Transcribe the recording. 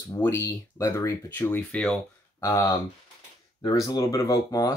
Woody, leathery, patchouli feel. There is a little bit of Oakmoss.